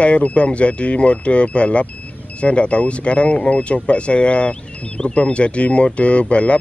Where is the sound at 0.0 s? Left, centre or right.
Left.